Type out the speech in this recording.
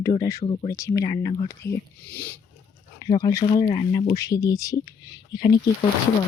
ভিডিওটা শুরু করেছি আমি রান্নাঘর থেকে। সকাল সকাল রান্না বসিয়ে দিয়েছি। এখানে কি করছি বল?